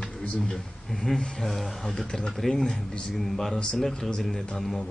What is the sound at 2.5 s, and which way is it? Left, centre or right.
Male singing, centre.